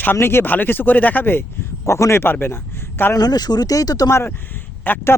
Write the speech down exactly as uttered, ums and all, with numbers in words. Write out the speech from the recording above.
সামনে গিয়ে ভালো কিছু করে দেখাবে? কখনোই পারবে না। কারণ হলো শুরুতেই তো তোমার একটা।